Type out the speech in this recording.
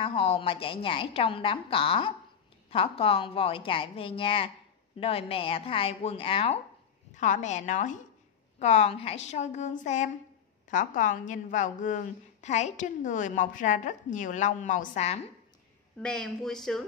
Hồ mà chạy nhảy trong đám cỏ. Thỏ con vội chạy về nhà, đòi mẹ thay quần áo. Thỏ mẹ nói, con hãy soi gương xem. Thỏ con nhìn vào gương, thấy trên người mọc ra rất nhiều lông màu xám. Bèn vui sướng.